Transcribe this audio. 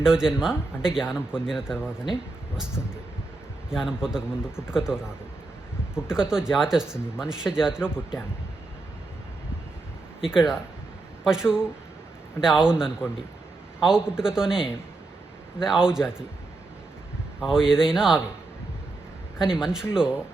రెండవ జన్మ అంటే జ్ఞానం పొందిన తర్వాతనే వస్తుంది. జ్ఞానం పొందకముందు పుట్టుకతో రాదు. పుట్టుకతో జాతి వస్తుంది. మనుష్య జాతిలో పుట్టాము. ఇక్కడ పశువు అంటే ఆవు ఉందనుకోండి, ఆవు పుట్టుకతోనే అదే ఆవు జాతి, ఆవు ఏదైనా ఆవే. కానీ మనుషుల్లో